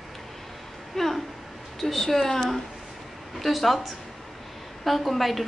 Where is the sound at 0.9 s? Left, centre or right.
Centre.